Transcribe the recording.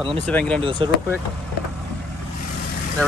Let me see if I can get under this hood real quick. There.